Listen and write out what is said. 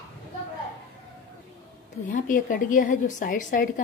तो यहाँ पे ये कट गया है, जो साइड साइड का।